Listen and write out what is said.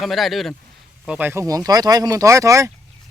เขาไม่ได้ดื้อนั่น พอไปเขาหวงถอยถอยขมูลถอยถอย